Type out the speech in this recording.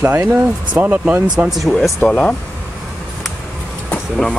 Kleine 229 US-Dollar.